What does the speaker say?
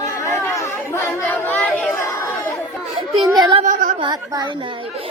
3 বেলা বাবা ভাত পাই নাই।